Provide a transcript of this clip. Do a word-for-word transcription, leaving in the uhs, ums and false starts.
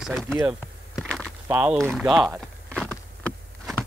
Idea of following God.